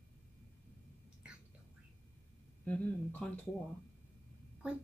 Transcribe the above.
Contour. Contour.